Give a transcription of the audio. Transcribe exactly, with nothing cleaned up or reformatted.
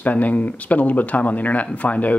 Spending, spend a little bit of time on the internet and find out.